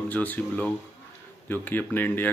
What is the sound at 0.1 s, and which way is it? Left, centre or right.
Speech, left.